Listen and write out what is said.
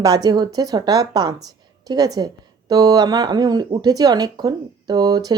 বাজে হচ্ছে 6:05, ঠিক আছে? তো আমি উঠেছি অনেকক্ষণ। তো ছেলে।